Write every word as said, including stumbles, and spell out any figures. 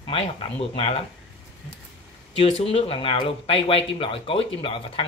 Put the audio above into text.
Máy hoạt động mượt mà lắm, chưa xuống nước lần nào luôn. Tay quay kim loại, cối kim loại và thân.